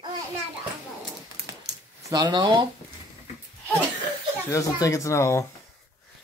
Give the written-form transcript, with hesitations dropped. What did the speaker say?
Not owl. It's not an owl? She doesn't think it's an owl.